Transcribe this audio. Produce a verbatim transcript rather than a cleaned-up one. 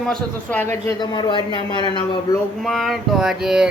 મસ્ત, તો સ્વાગત છે તમારું આજના અમારા નવા બ્લોગમાં. તો આજે.